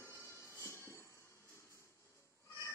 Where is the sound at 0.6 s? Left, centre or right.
Left.